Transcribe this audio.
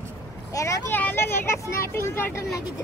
এরা কি এটা স্ন্যাপিং টার্টল নাকি?